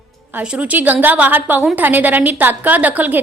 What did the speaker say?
अश्रूची गंगा वाहत पाहून ठाणेदारांनी तात्काळ दखल घेत.